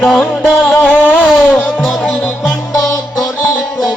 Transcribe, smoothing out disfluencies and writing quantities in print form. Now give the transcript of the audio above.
নন্দন। দধির ভাণ্ড ধরি।